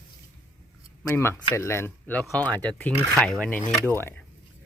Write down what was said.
ไม่หมักเสร็จแล้วแล้วเขาอาจจะทิ้งไข่ไว้ในนี้ด้วย